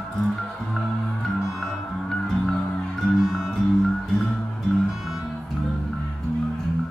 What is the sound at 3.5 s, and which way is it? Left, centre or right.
Music, centre.